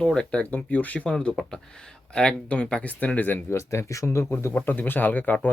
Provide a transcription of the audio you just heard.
একটা একদম পিওর শিফনের দোপাট্টা, একদমই পাকিস্তানি ডিজাইন ভিউয়ার্স। দেখেন কি সুন্দর করে দোপাট্টা, দুই পাশে হালকা কাটোয়া।